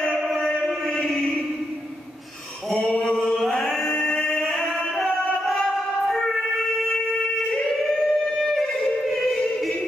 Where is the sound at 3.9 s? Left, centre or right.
Left.